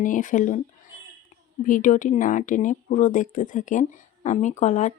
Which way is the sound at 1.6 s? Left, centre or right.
Left.